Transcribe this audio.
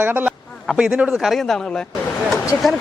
കണ്ടല്ലോ. അപ്പൊ ഇതിന്റെ അടുത്ത് കറി എന്താണ് ഉള്ളത്? ചിക്കൻ.